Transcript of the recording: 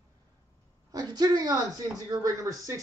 Continuing on, CNC Group Break number 6.